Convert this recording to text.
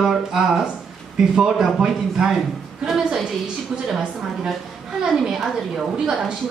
Us before the appointed time. 그러면서 이제 29절에 말씀하기를 하나님의 아들이여, 우리가 당신.